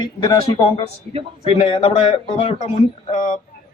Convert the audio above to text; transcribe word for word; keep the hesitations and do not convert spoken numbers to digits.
Indian national Congress, പിന്നെ നമ്മുടെ ബഹുമാനപ്പെട്ട മുൻ ആ,